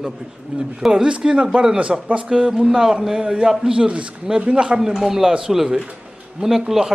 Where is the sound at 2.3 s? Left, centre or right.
Centre.